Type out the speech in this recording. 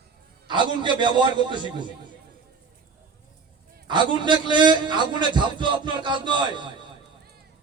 আগুনকে ব্যবহার করতে শিখুন। আগুন দেখলে আগুনে ঝাঁপ দেওয়া আপনার কাজ নয়।